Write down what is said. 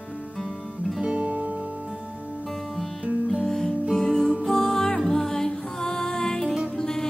You are my hiding place.